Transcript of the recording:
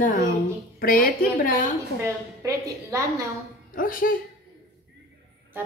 Não, Verde. Preto e branco. Preto e branco. Preto e... Lá não. Oxi. Tá.